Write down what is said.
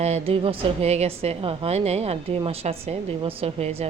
2 বছর হয়ে গেছে, হয় নাই, আর 2 মাস আছে, 2 বছর হয়ে যাবে।